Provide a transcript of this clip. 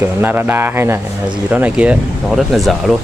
Kiểu Narada hay là gì đó này kia, nó rất là dở luôn.